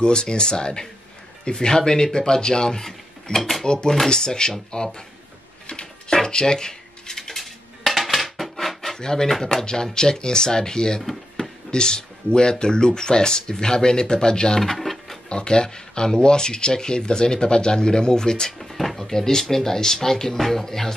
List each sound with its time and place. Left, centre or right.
0.0 s speech: left
3.3 s speech: centre
3.6 s speech: centre
5.7 s a sound: left
6.1 s dishes: centre
9.0 s speech: centre
11.0 s drawer open or close: centre
11.7 s speech: centre
14.6 s a sound: centre
15.2 s speech: left
18.6 s speech: centre